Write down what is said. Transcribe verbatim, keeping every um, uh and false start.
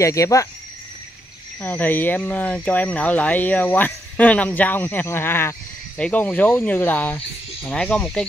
Về kịp á thì em cho em nợ lại qua năm sau nha. Thì có một số như là hồi nãy có một cái.